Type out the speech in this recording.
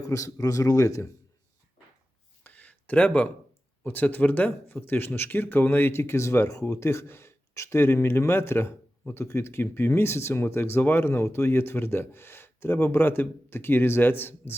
Розрулити. Треба, оце тверде, фактично шкірка, вона є тільки зверху. Отих 4 мм, отаким таким півмісяцем, отак заварена, ото є тверде. Треба брати такий різець.